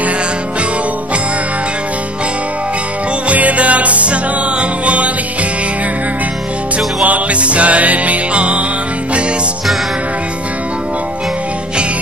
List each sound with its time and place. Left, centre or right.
3.3 s music: right
7.0 s music: right